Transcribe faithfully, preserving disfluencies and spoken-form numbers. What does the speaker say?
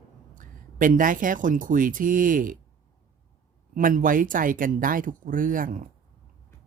เป็นได้แค่คนคุยที่ มันไว้ใจกันได้ทุกเรื่อง